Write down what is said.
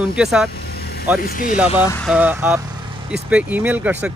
उनके साथ। और इसके अलावा आप इस पर ईमेल कर सकते।